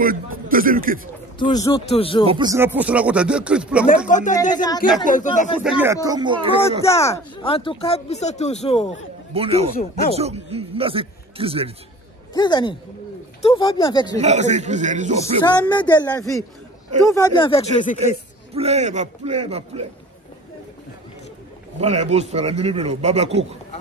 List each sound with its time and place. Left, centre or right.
0.0 s speech: right
1.4 s speech: centre
2.2 s speech: centre
4.1 s speech: left
5.6 s a man's voice: centre
6.8 s speech: centre
9.3 s a man's voice: centre
12.4 s speech: centre
14.2 s a man's voice: right
15.4 s speech: centre
17.9 s a man's voice: centre
21.7 s a man's voice: centre